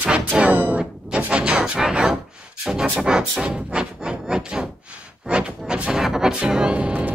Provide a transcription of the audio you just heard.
Trying to do something else, I don't know. Something else about saying like singing about.